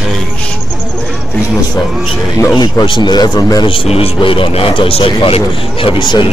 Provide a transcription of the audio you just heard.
Change. Things must fucking change. I'm the only person that ever managed to lose weight on antipsychotic heavy sedative.